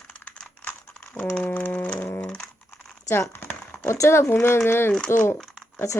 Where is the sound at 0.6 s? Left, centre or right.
Left.